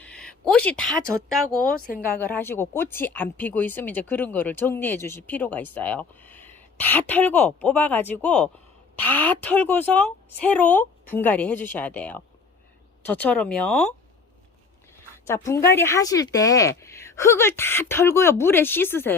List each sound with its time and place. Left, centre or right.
0.0 s a sound: centre
1.3 s speech: centre
1.7 s speech: left
2.1 s speech: centre
15.3 s speech: centre